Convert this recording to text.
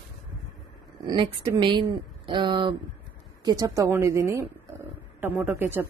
Next main ketchup ತೊಗೊಂಡಿದ್ದೀನಿ, tomato ketchup.